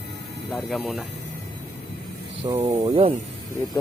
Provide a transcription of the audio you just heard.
Larga muna. So, yun. Dito.